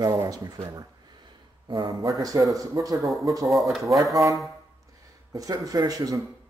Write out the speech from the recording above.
That'll last me forever. Like I said, it looks a lot like the Rikon. The fit and finish isn't